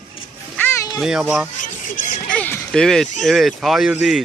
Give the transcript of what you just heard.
Merhaba. Evet, evet. Hayır değil.